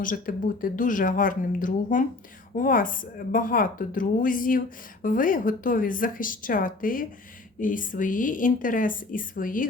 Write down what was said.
Можете бути дуже гарним другом. У вас багато друзів, ви готові захищати і свої інтереси, і своїх.